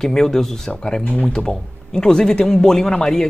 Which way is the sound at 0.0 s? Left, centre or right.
Centre.